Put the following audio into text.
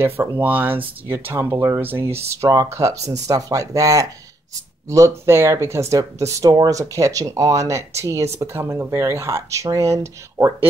Different ones, your tumblers and your straw cups and stuff like that. Look there because the stores are catching on that tea is becoming a very hot trend, or